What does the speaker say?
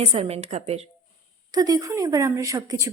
Measurement কাপের। তো দেখুন, এবার আমরা সব কিছু।